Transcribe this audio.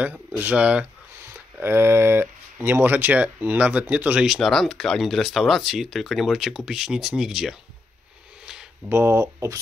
Że nie możecie nawet nie to, że iść na randkę ani do restauracji, tylko nie możecie kupić nic nigdzie. Bo